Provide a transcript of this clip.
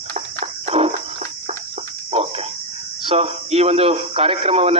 Okay, so ಈ ಒಂದು ಕಾರ್ಯಕ್ರಮವನ್ನು.